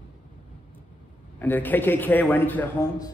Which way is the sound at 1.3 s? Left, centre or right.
Centre.